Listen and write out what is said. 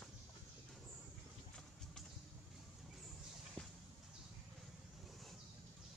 (no speech)